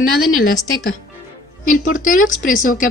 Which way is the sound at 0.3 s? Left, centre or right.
Left.